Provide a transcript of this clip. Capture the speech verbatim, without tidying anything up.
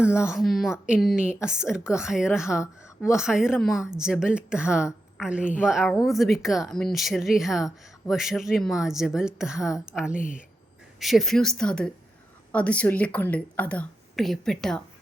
അല്ലാഹുമ്മ ഇന്നി അസ്അലുക ഖൈറഹ വ ഖൈറ മാ ജബൽതഹ അലൈഹി വ അഊദു ബിക മിൻ ശർരിഹ വ ശർരി മാ ജബൽതഹ അലൈഹി. ഷെഫി ഉസ്താദ് അത് ചൊല്ലിക്കൊണ്ട് അതാ പ്രിയപ്പെട്ട.